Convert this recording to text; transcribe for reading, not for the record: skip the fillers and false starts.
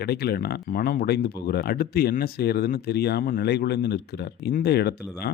கிடைக்கலன்னா மனம் உடைந்து போகிறார். அடுத்து என்ன செய்யறதுன்னு தெரியாம நிலைகுலைந்து நிற்கிறார். இந்த இடத்துல தான்